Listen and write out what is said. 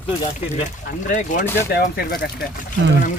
ಜಾಸ್ತಿ ಇದೆ. ಅಂದ್ರೆ ಗೋಣಿಜ ತೇವಾಂಶ ಇರ್ಬೇಕಷ್ಟೇ. ಅದು ನಮ್ಗೆ.